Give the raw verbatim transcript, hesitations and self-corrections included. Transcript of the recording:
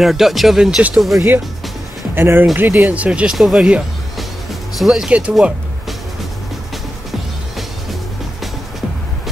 Our Dutch oven just over here, and our ingredients are just over here. So let's get to work.